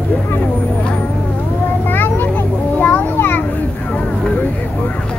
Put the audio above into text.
我拿那个脚呀。